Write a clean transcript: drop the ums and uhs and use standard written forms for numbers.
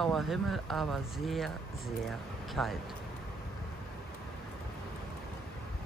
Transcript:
Blauer Himmel, aber sehr, sehr kalt.